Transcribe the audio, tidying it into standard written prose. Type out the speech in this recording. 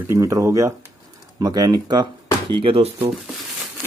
Multimeter हो गया mechanic का, ठीक है दोस्तों।